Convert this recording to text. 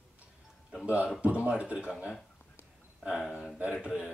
ரொம்ப அற்புதமாக எடுத்திருக்காங்க டைரக்டர்.